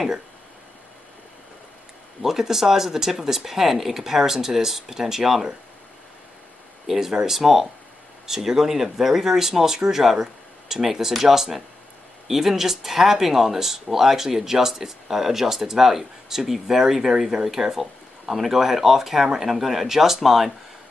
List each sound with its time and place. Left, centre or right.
2.2 s speech: centre
6.9 s speech: centre